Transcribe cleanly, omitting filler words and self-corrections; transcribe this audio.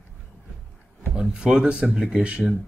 On further simplification,